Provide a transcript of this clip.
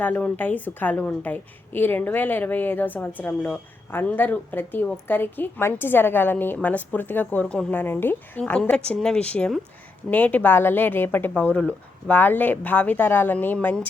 ఉంటాయి, సుఖాలు ఉంటాయి. ఈ 2025 సంవత్సరంలో అందరూ ప్రతి ఒక్కరికి మంచి జరగాలని మనస్ఫూర్తిగా కోరుకుంటున్నానండి. ఇంకొక చిన్న విషయం, నేటి బాలలే రేపటి పౌరులు. వాళ్ళే భావితరాలని మంచి.